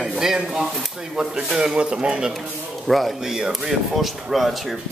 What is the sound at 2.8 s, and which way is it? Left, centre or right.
Speech, centre.